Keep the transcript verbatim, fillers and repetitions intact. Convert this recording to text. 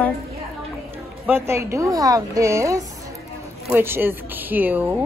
But they do have this, which is cute.